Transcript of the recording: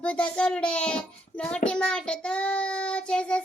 అద్భుతకరుడే, నోటి మాటతో చేసే.